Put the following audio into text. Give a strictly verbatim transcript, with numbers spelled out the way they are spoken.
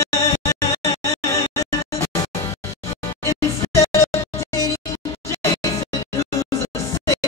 Instead of dating Jason, who's six.